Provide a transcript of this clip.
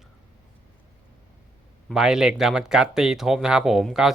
ใบเหล็กดามัสกัสตีทบนะครับผม